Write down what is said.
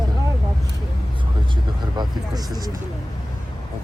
Słuchajcie, do herbaty koszyczki.